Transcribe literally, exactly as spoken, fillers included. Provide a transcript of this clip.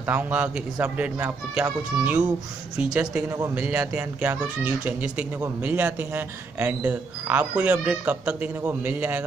बताऊंगा कि इस अपडेट में आपको क्या कुछ न्यू फीचर्स देखने को मिल जाते हैं एंड क्या कुछ न्यू चेंजेस देखने को मिल जाते हैं एंड आपको ये अपडेट कब तक देखने को मिल जाएगा।